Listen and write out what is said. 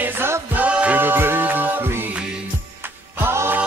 Of glory. In a blaze of glory.